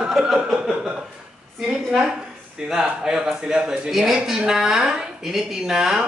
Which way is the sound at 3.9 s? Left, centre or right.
Centre.